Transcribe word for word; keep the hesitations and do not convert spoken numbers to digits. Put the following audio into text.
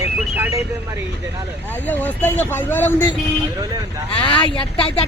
ఎప్పుడు స్టార్ట్ అవుతుంది మరి ఈ జనాలు? అయ్యో, వస్తాయి ఇక, పది రోజులు ఉంది. పది రోజులే ఉందా? ఆ, ఎట్ట అయితే.